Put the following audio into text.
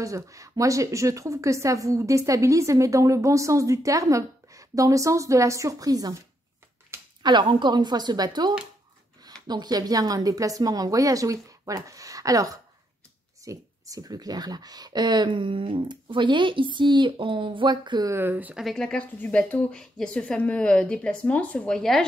Moi, je trouve que ça vous déstabilise, mais dans le bon sens du terme, dans le sens de la surprise. Alors, encore une fois, ce bateau. Donc, il y a bien un déplacement en voyage, oui, voilà. Alors, c'est plus clair là. Vous voyez, ici, on voit que avec la carte du bateau, il y a ce fameux déplacement, ce voyage.